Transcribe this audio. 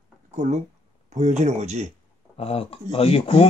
걸로 보여지는 거지. 아, 이게 구음.